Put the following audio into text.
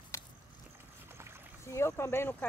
Se eu também não cair.